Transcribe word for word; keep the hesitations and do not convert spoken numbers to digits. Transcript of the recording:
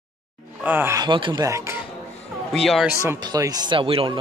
Ah, welcome back. We are someplace that we don't know.